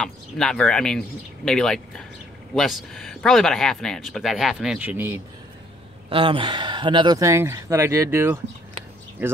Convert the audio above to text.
Not very, I mean, maybe like less, probably about a half an inch, but that half an inch you need. Another thing that I did do is